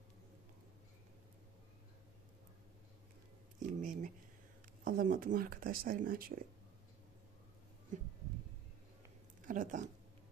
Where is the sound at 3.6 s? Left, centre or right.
Right.